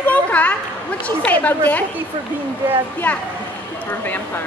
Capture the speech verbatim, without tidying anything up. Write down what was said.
Woke her. What'd she say about dead? Picky for being dead. Yeah. For vampire.